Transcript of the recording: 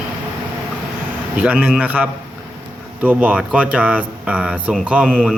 อีกอันนึงนะครับ ตัวบอร์ดก็จะส่งข้อมูล